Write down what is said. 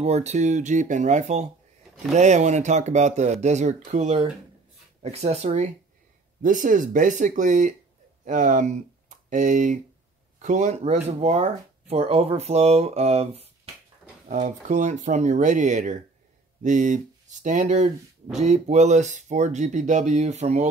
War II Jeep and rifle. Today I want to talk about the Desert Kooler accessory. This is basically a coolant reservoir for overflow of coolant from your radiator. The standard Jeep Willys Ford GPW from World